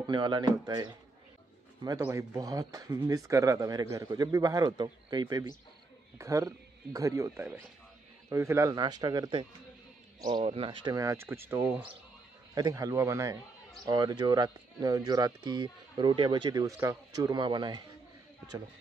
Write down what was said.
रोकने वाला नहीं होता है। मैं तो भाई बहुत मिस कर रहा था मेरे घर को। जब भी बाहर होता हूँ कहीं पे भी, घर घर ही होता है भाई। तो अभी फ़िलहाल नाश्ता करते हैं और नाश्ते में आज कुछ तो I think हलवा बना है और जो रात की रोटियां बची थी उसका चूरमा बना है। तो चलो।